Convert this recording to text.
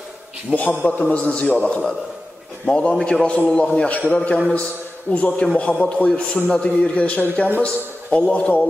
Muhabbatimizni ziyoda qiladi. Modomiki Rasulullohni yaxshi ko'rar ekanmiz, u zotga muhabbat qo'yib sunnatiga ergashar ekanmiz, Alloh taolo.